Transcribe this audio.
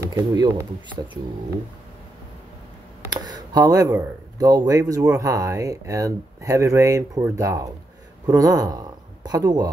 계속 이어가 봅시다, 쭉. However, the waves were high and heavy rain poured down. 그러나 파도가